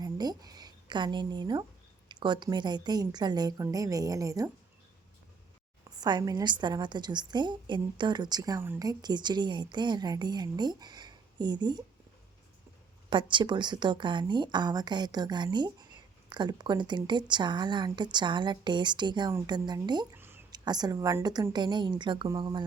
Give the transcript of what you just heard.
అండి. కానీ నేను కొత్తిమీర అయితే ఇంట్లో లేకుండే వేయలేదు. 5 మినిట్స్ తర్వాత చూస్తే ఎంతో రుచిగా ఉండే కిచిడి అయితే రెడీ అండి. ఇది పచ్చి పులుసుతో కానీ ఆవకాయతో కానీ కలుపుకొని తింటే చాలా అంటే చాలా టేస్టీగా ఉంటుందండి. అసలు వండుతుంటేనే ఇంట్లో గుమగుమలు.